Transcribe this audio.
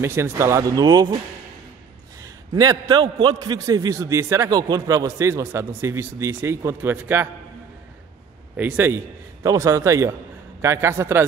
Sendo instalado novo. Netão, quanto que fica o serviço desse? Será que eu conto pra vocês, moçada, um serviço desse aí? Quanto que vai ficar? É isso aí. Então, moçada, tá aí, ó. Carcaça traseira.